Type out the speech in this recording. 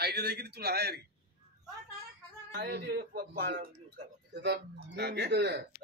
সাইডে রেখে তোলা হয় আর কি।